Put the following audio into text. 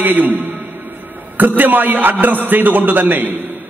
കൃത്യമായി അഡ്രസ് ചെയ്തുകൊണ്ട് തന്നെ.